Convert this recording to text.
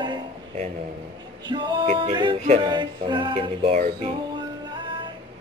Ayan o. Cute ni Lucian, oh. Pamangkin ni Barbie.